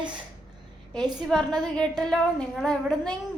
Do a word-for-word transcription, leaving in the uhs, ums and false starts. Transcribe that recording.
A C പറഞ്ഞത് കേട്ടല്ലോ. നിങ്ങൾ എവിടെ.